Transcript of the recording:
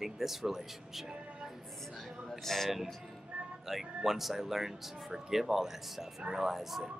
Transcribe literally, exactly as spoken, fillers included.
This relationship. Exactly. That's so And key. like once I learned to forgive all that stuff and realize that.